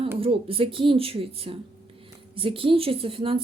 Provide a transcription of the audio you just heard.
Гроб закінчується. Закінчується фінансова.